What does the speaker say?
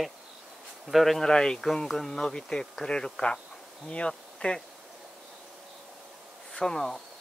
どれぐらいぐんぐん伸びてくれるかによって、その。